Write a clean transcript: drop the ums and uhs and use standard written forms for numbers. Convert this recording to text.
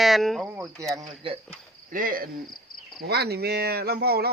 น เอาหมกแตงเละ อันเมื่อวานนี่แม่ลำเภาเรา